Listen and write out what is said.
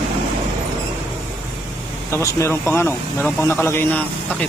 Tapos meron pang ano, meron pang nakalagay na takip.